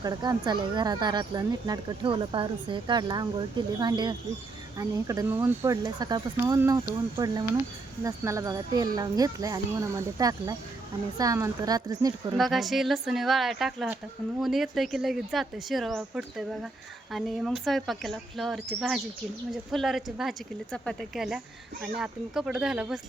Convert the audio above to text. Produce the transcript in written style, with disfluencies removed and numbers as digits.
इकडं काम चालू आहे. घरादारातलं नीटनाटकं ठेवलं, पारूस हे काढला, आंघोळ केली, भांडी घासली आणि इकडं मग ऊन पडलं. सकाळपासून ऊन नव्हतं, ऊन पडलं म्हणून लसणाला बघा तेल लावून घेतलंय आणि उन्हामध्ये टाकलंय आणि सामान तर रात्रीच नीट करून बघा. अशी लसूण वाळायला टाकला होता, पण ऊन येतंय की लगेच जातं, शिरवाळ पडतंय बघा. आणि मग स्वयंपाक केला, फ्लॉवरची भाजी केली, म्हणजे फुलाराची भाजी केली, चपात्या केल्या आणि आता मी कपडे धुवायला बसले.